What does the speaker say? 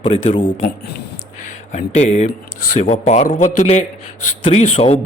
ప్రతిరూపం. అంటే శివపార్వతులే స్త్రీ.